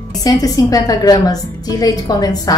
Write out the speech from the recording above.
150 gramas de leite condensado.